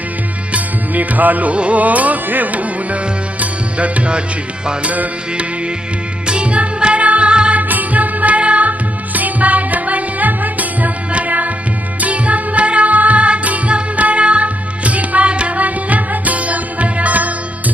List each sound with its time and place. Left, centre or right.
0.5 s music: right
4.9 s music: right
6.2 s music: right
7.5 s music: right